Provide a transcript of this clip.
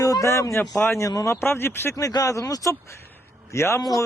Ode mnie, panie, no naprawdę psiknę gazem, no co? Ja mu.